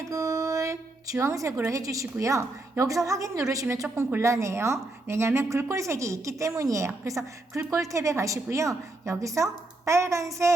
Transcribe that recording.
주황색으로 해주시고요. 여기서 확인 누르시면 조금 곤란해요. 왜냐하면 글꼴색이 있기 때문이에요. 그래서 글꼴 탭에 가시고요. 여기서 빨간색.